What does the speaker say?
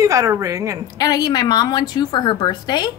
You got a ring and I gave my mom one too for her birthday.